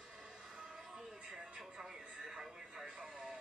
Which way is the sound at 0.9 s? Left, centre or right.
Centre.